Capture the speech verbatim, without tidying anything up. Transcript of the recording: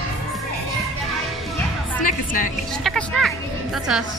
Snack a snack. Snack a snack. That's us.